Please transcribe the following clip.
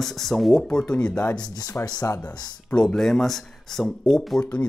São oportunidades disfarçadas. Problemas são oportunidades.